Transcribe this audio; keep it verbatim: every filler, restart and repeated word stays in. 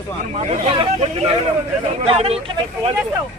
ఆడోళ్ళు ఇట్లా పెట్టి ఏం చేస్తావు?